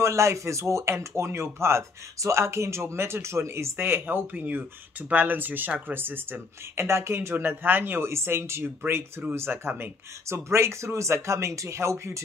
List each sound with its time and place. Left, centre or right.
0.0 s speech: right
10.2 s speech: right